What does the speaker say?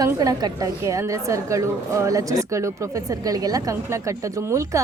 ಕಂಕಣ ಕಟ್ಟೋಕ್ಕೆ, ಅಂದರೆ ಸರ್ಗಳು, ಲೆಕ್ಚರ್ಸ್ಗಳು, ಪ್ರೊಫೆಸರ್ಗಳಿಗೆಲ್ಲ ಕಂಕಣ ಕಟ್ಟೋದ್ರ ಮೂಲಕ.